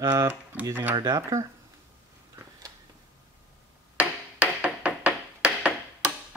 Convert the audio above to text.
Using our adapter.